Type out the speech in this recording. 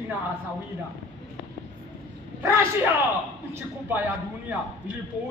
Asawina. Russia, nchi kubwa ya dunia ilipo.